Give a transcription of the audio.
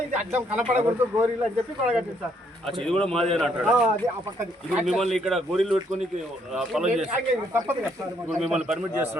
అడ్డం కనపడకూడదు గోరీలు అని చెప్పి గోడ కట్టింది సార్. అచ్చా, ఇది కూడా మాదే అని అంటాడు. అది ఆ పక్కది. ఇప్పుడు మిమ్మల్ని ఇక్కడ గోరీలు పెట్టుకుని పొలం చేస్తారు. తప్పదు కదా సార్. ఇప్పుడు మిమ్మల్ని పర్మిట్ చేస్తున్నారు.